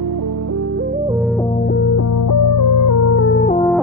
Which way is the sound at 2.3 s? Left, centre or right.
Left.